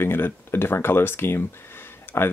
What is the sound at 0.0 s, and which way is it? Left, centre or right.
Speech, left.